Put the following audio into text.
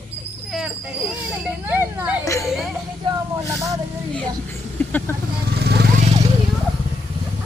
നേരത്തെ. ജോമോളുടെ ബാധ.